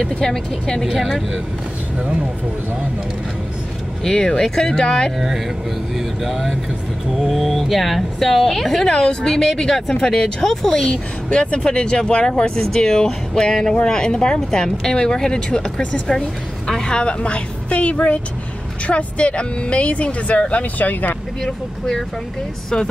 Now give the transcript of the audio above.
Get the camera, candy camera? Yeah, I did. I don't know if it was on though when I was Ew, it could have died. There. It was either died because of the cold. Yeah, so who knows? We maybe got some footage. Hopefully, we got some footage of what our horses do when we're not in the barn with them. Anyway, we're headed to a Christmas party. I have my favorite, trusted, amazing dessert. Let me show you guys. A beautiful clear phone case. So it's